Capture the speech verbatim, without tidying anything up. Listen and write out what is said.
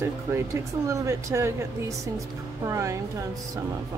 It takes a little bit to get these things primed on some of